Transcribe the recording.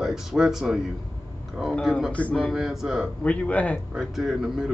Like sweats on you. Go on, pick my mans up. Where you at? Right there in the middle.